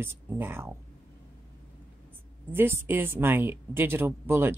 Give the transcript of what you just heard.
Now. This is my digital bullet